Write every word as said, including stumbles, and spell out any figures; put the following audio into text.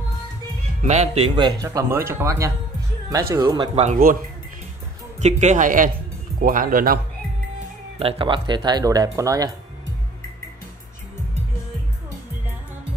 Máy em tuyển về rất là mới cho các bác nha. Máy sở hữu mạch vàng gold, thiết kế hai N của hãng Denon. Đây các bác thể thấy đồ đẹp của nó nha.